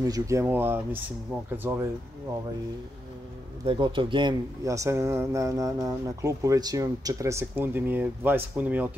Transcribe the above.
Između gemova, mislim, on kad zove, ovaj, da je gotov gem, ja sedem na klupu, već imam 40 sekundi, mi je, 20 sekundi mi je otišlo.